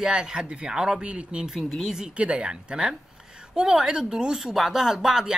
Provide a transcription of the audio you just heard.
الحد في عربي، الاثنين في إنجليزي كده يعني، تمام. ومواعيد الدروس وبعضها البعض.